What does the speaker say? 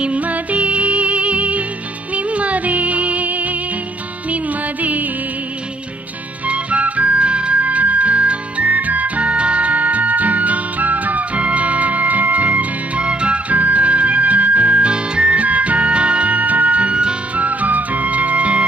நிம்மதி நிம்மதி நிம்மதி.